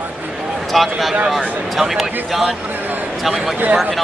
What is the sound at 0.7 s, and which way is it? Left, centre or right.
Speech, centre.